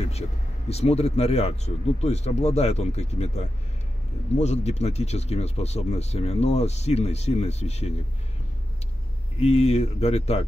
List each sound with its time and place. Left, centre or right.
0.7 s speech: left
9.4 s speech: left